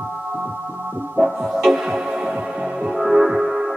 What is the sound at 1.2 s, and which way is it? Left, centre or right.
Music, centre.